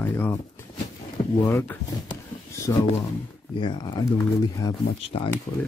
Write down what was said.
Work, so yeah, I don't really have much time for it.